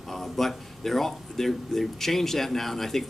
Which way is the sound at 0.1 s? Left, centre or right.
Centre.